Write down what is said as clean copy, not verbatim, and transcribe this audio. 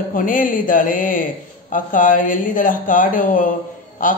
ಕೊನೆಯಲ್ಲಿದ್ದಾಳೆ. ಎಲ್ಲಿದ್ದಾಳೆ? ಆ ಕಾಡು. ಆ.